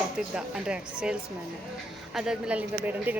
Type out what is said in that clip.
ಬರ್ತಿದ್ದ, ಅಂದರೆ sales man. ಅದಾದಮೇಲೆ ಅಲ್ಲಿಂದ ಬೇಡ ಅಂತ ಈಗ.